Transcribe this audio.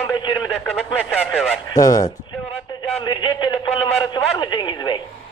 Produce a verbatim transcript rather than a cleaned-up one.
on beş yirmi dakikalık mesafe var. Evet. Size ulaşacağım bir cep telefon numarası var mı Cengiz Bey?